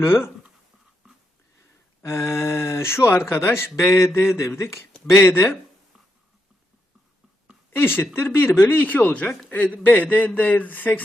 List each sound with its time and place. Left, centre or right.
0.0 s speech: left
1.0 s a sound: centre
2.0 s speech: left
5.2 s speech: left
7.8 s speech: left